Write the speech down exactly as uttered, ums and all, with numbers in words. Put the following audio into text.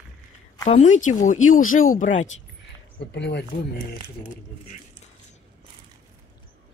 Помыть его и уже убрать. Вот поливать будем и отсюда воду будем брать.